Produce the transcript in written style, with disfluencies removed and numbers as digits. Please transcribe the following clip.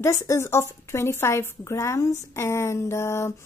This is of 25 grams, and